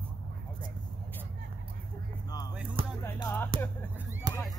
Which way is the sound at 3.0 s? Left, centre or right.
Centre.